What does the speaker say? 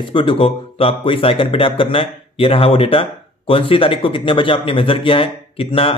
SpO2 को, तो आपको इस आइकन पे टैप करना है। ये रहा वो डेटा, कौन सी तारीख को कितने बजे आपने मेजर किया है, कितना